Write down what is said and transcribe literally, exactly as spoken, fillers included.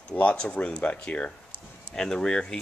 Lots of room back here. And the rear heat.